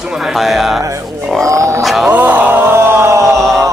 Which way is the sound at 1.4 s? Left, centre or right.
Right.